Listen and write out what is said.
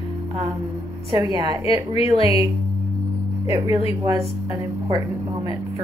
So yeah, it really was an important moment for